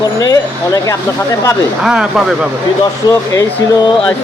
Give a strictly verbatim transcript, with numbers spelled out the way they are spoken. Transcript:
করলে অনেকে আপনার সাথে পাবে। হ্যাঁ, পাবে পাবে। প্রিয় দর্শক, এই ছিল আজ।